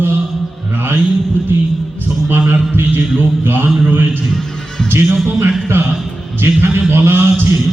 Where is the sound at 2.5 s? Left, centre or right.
Right.